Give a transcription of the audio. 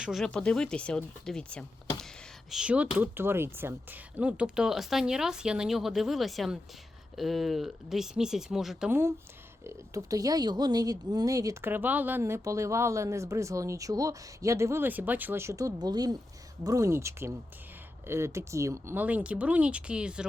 Вже подивитися, от дивіться, що тут твориться. Ну, тобто, останній раз я на нього дивилася десь місяць, може, тому. Тобто я його не відкривала, не поливала, не збризгала нічого. Я дивилася і бачила, що тут були брунічки. Такі маленькі брунічки.